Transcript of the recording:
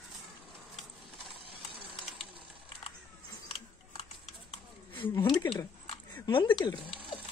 ముందుకెళ్ళరా, ముందుకెళ్ళరా.